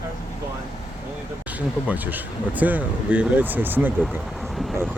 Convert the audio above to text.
Ще не побачиш. Оце виявляється синагога.